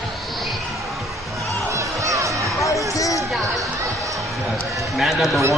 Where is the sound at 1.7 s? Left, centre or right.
Right.